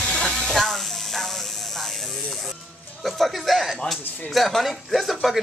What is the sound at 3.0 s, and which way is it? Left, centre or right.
Speech, centre.